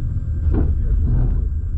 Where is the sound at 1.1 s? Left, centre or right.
Centre.